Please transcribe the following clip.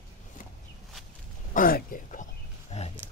देखो।